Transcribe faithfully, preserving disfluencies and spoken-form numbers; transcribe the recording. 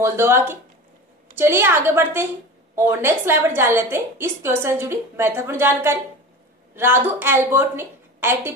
Moldova की। चलिए आगे बढ़ते हैं और नेक्स्ट स्लाइड पर जान लेते हैं इस क्वेश्चन से जुड़ी महत्वपूर्ण जानकारी। राधु एल्बर्ट ने।